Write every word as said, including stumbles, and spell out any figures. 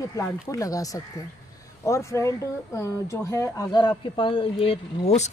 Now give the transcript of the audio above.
Plant को लगा सकते हैं। और फ्रेंड जो है अगर आपके पास ये रोज़।